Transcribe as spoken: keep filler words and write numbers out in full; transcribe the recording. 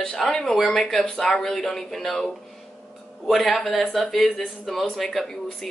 I don't even wear makeup, so I really don't even know what half of that stuff is. This is the most makeup you will see.